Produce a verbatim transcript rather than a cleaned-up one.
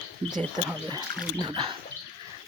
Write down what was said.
যেতে হবে বন্ধুরা।